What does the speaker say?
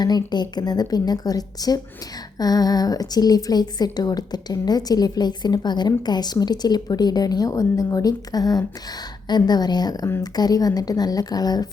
ഇട്ടേക്കുന്നത്. പിന്നെ കുറച്ച് ചില്ലി ഫ്ലേക്സ് ഇട്ട് കൊടുത്തിട്ടുണ്ട്. ചില്ലി ഫ്ലേക്സിന് പകരം കാശ്മീരി ചില്ലിപ്പൊടി ഇടുകയാണെങ്കിൽ ഒന്നും കൂടി എന്താ പറയുക, കറി വന്നിട്ട് നല്ല കളർ.